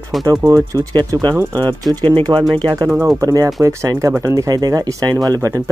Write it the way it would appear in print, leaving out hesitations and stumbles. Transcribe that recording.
Photo को choose कर चुका हूँ। अब चूज करने के बाद मैं क्या करूँगा, ऊपर में आपको एक साइन का बटन दिखाई देगा, इस साइन वाले बटन पर।